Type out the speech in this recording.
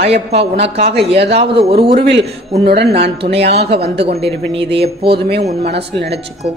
சாயப்பா உனக்காக ஏதாவது ஒரு உருவில் உன்னுடன் நான் துணையாக வந்து கொண்டிருப்பேன். இது எப்போதுமே உன் மனசில் நினைச்சுக்கோ.